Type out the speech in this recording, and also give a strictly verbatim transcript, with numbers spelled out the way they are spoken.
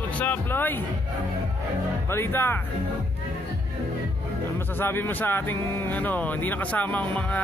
What's up, Loy? Balita. Ano masasabi mo sa ating ano, hindi nakasama ang mga